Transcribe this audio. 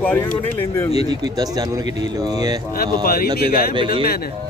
ये जी कोई 10 जानवरों की डील हुई है। 90,000 रुपये ये।